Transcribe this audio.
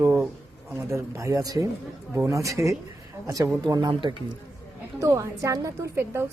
তো আমাদের ভাই আছে, বোন আছে। আচ্ছা বোন, তোমার নামটা কি? তোয়া জান্নাতুল ফেরদাউস।